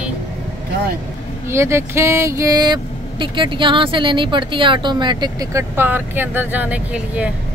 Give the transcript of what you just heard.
क्या है? ये देखें, ये टिकट यहाँ से लेनी पड़ती है, automatic ticket park के अंदर जाने के लिए।